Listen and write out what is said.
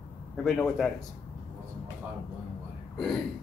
Everybody know what that is? Pot of boiling water.